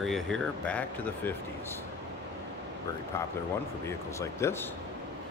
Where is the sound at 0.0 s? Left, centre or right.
Centre.